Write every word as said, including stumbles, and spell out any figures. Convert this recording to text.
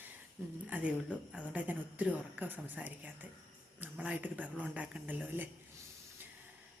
അതേ ഉള്ളൂ. അതുകൊണ്ടാണ് ഞാൻ ഒത്തിരി ഉറക്കം സംസാരിക്കാത്തത്. നമ്മളായിട്ടൊരു ബഹളം ഉണ്ടാക്കണ്ടല്ലോ, അല്ലേ?